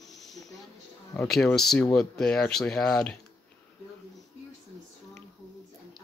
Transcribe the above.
Okay, let's see what they actually had.